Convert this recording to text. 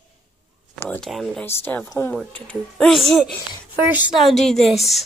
Oh, damn it, I still have homework to do. First, I'll do this.